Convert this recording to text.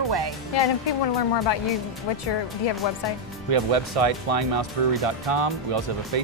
Way. Yeah, and if people want to learn more about you, do you have a website? We have a website, flyingmousebrewery.com. We also have a